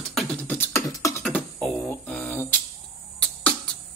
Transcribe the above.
Oh.